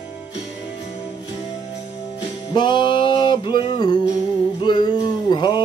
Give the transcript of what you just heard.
My blue, blue.